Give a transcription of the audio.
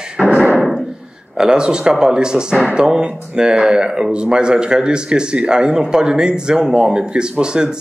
Aliás, os cabalistas são tão, né, os mais radicais dizem que esse aí não pode nem dizer um nome, porque se você